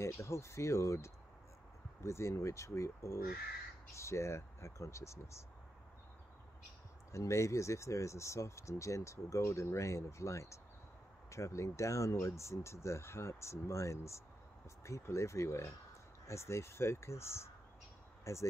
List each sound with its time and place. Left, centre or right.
0.0 s speech: left
7.1 s speech: left